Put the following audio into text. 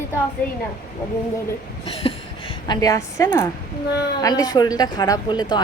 তো আসেই না কদিন ধরে। আন্টি আসছে না? না। আন্টির শরীরটা খারাপ বলে তো।